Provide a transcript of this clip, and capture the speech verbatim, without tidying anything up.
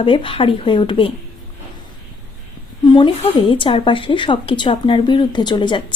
ভারী হয়ে উঠবে। মনে হবে চারপাশে সবকিছু আপনার বিরুদ্ধে চলে যাচ্ছে।